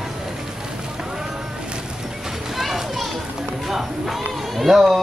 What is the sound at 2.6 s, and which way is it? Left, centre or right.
Children playing, centre.